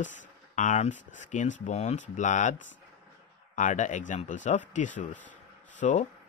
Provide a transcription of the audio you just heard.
Arms, skins, bones, bloods are the examples of tissues. So,